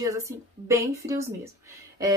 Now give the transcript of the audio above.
Dias assim, bem frios mesmo.